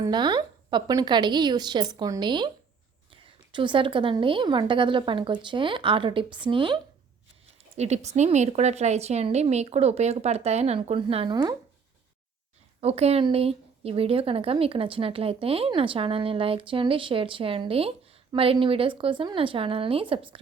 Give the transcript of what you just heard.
పప్పుని కడిగి యూస్ చేసుకోండి. చూసారు కదండి వంటగదిలో పనికొచ్చే 6 టిప్స్ని. ఈ టిప్స్ని మీరు కూడా ట్రై చేయండి, మీకు కూడా ఉపయోగపడతాయని అనుకుంటున్నాను. ఓకే అండి, ఈ వీడియో కనుక మీకు నచ్చినట్లయితే నా ఛానల్ని లైక్ చేయండి, షేర్ చేయండి. మరిన్ని వీడియోస్ కోసం నా ఛానల్ని సబ్స్క్రైబ్.